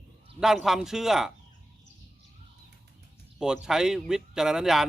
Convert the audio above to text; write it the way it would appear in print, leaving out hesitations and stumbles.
ด้านความเชื่อ โปรดใช้วิจารณญาณ